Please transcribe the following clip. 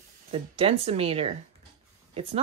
The densimeter. It's not